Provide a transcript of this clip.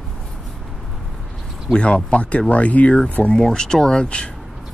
We have a pocket right here for more storage.